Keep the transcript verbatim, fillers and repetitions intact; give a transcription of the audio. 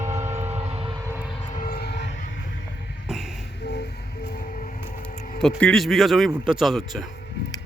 তো তিরিশ বিঘা জমি ভুট্টার চাষ হচ্ছে।